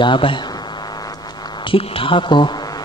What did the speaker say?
है, ठीक ठाक हो।